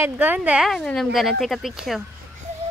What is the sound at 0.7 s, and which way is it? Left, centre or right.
Speech, centre.